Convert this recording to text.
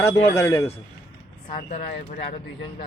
তারা তোমার গাড়ি লেগেছে? স্যার তারা, এরপরে আরো দুইজন।